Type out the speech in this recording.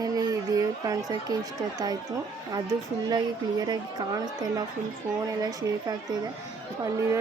ಅಲ್ಲಿ ದೇವ್ರು ಕಾಣಿಸೋಕ್ಕೆ ಇಷ್ಟೊತ್ತಾಯಿತು. ಅದು ಫುಲ್ಲಾಗಿ ಕ್ಲಿಯರಾಗಿ ಕಾಣಿಸ್ತಾ ಇಲ್ಲ. ಫುಲ್ ಫೋನೆಲ್ಲ ಶೇಕ್ ಆಗ್ತಾಯಿದೆ ಅಲ್ಲಿರೋ.